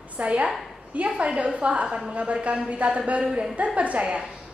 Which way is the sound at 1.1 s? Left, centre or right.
Right.